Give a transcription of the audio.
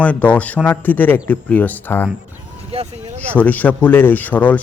দর্শনার্থীদের একটি প্রিয় স্থান। সরিষা ফুলের এই সরল।